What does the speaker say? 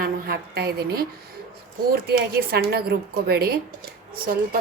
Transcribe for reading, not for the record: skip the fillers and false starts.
ನಾನು ಹಾಕ್ತಾಯಿದ್ದೀನಿ. ಪೂರ್ತಿಯಾಗಿ ಸಣ್ಣಗೆ ರುಬ್ಕೋಬೇಡಿ, ಸ್ವಲ್ಪ.